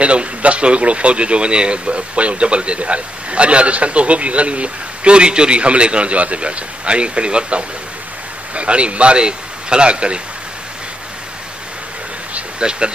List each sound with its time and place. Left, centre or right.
0.0 s speech: right
12.4 s insect: right